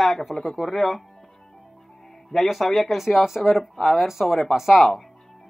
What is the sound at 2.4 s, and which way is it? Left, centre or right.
Speech, centre.